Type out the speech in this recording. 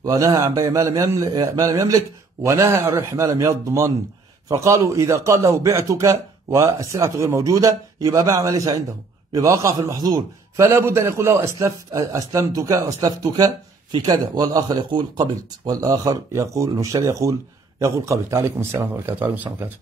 ونهى عن بيع ما لم يملك، ونهى عن ربح ما لم يضمن. فقالوا إذا قال له بعتك والسلعة غير موجودة يبقى باع ما ليس عنده، يبقى وقع في المحظور، فلا بد أن يقول له أسلمتك وأسلفتك في كذا، والآخر يقول قبلت، والآخر يقول المشتري يقول قبلت. عليكم السلام ورحمة الله وبركاته. عليكم السلام ورحمة الله.